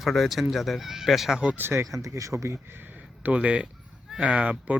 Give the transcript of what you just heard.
রয়েছেন যাদের পেশা হচ্ছে এখান থেকে ছবি তুলে।